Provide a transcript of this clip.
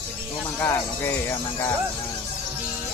Oh, Mangkang. Oke, ya Mangkang. Di.